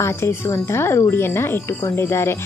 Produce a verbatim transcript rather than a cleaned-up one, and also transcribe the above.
ಆಚರಿಸುವಂತಹ ರೂಢಿಯನ್ನು ಇಟ್ಟುಕೊಂಡಿದ್ದಾರೆ.